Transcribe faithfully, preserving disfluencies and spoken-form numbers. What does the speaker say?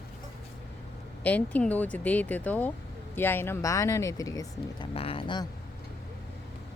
앤틱 로즈 레드도 이 아이는 만 원에 드리겠습니다. 만 원.